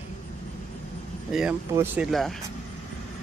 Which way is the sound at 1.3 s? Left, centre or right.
Centre.